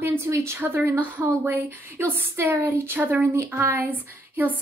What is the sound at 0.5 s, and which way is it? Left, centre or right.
A woman's voice, right.